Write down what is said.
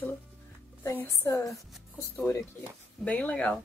Tem essa costura aqui, bem legal.